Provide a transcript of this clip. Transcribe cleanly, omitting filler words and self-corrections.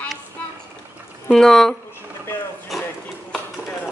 No. Pushing the pedals, Julia. Keep pushing the pedals.